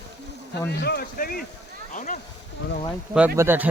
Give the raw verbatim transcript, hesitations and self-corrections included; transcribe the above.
પગ બધા.